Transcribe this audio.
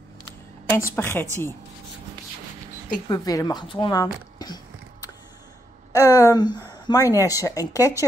En spaghetti. Ik heb weer de magnetron aan. Mayonaise en ketchup.